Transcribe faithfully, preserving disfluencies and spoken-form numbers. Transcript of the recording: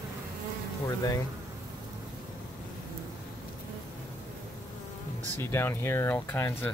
Poor thing. You can see down here all kinds of